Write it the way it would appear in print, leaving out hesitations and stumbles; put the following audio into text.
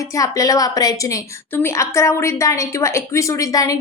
इथे आपल्याला वापरायचे नाही. तुम्ही 11 उडीद दाणे किंवा 21 उडीद दाणे.